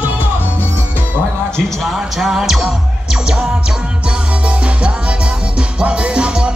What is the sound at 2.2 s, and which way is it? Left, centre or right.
Music, centre.